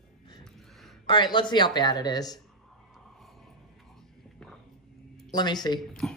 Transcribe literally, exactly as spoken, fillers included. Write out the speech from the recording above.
All right, let's see how bad it is. Let me see.